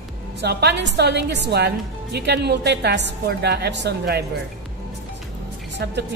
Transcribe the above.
So upon installing this one, you can multitask for the Epson driver. So just have to click.